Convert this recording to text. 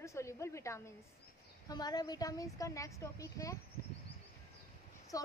Soluble vitamins. हमारा vitamins का next topic है।